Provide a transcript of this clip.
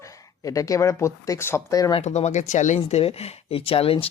এটাকে এবারে প্রত্যেক সপ্তাহে এরকম একটা তোমাকে চ্যালেঞ্জ দেবে। এই চ্যালেঞ্জ।